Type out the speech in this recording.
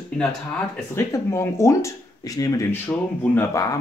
In der Tat, es regnet morgen und ich nehme den Schirm, wunderbar.